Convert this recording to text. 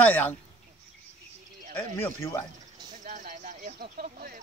太阳，哎，没有皮肤癌。